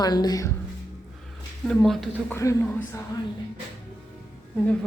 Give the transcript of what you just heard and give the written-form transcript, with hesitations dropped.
Загальний. Нема тут окремого загальний. Не.